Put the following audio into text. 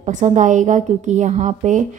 पसंद आएगा, क्योंकि यहाँ पे।